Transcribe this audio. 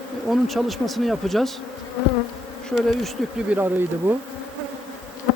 Onun çalışmasını yapacağız. Şöyle üstlüklü bir arıydı bu.